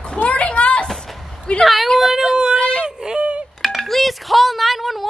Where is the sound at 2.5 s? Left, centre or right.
Left.